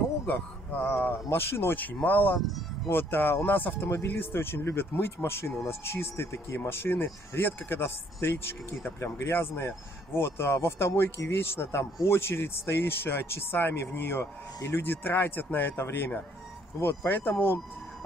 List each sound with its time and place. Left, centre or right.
0.3 s speech: left